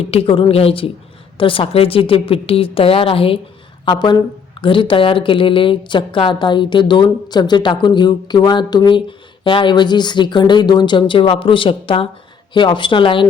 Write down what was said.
पिट्टी करून घ्यायची. तर साखरेची ते पिट्टी तयार आहे. आपण घरी तयार केलेले चक्का आता इथे 2 चमचे टाकून घेऊ किंवा तुम्ही याऐवजी श्रीखंडही 2 चमचे वापरू शकता. हे ऑप्शनल आहे.